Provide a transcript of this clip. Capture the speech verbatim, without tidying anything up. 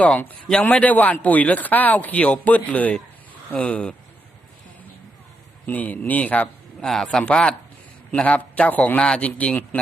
สองยังไม่ได้หว่านปุ๋ยเลยข้าวเขียวปืดเลย เออ นี่นี่ครับ อ่า สัมภาษณ์นะครับ เจ้าของนาจริงๆ